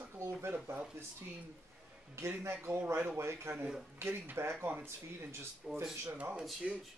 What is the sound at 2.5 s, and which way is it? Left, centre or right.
Speech, right.